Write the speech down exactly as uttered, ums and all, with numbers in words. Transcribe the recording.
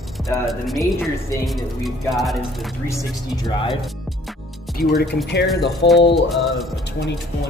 Uh, the major thing that we've got is the three sixty drive. If you were to compare the whole of a twenty twenty